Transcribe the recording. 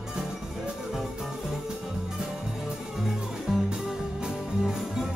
(no speech)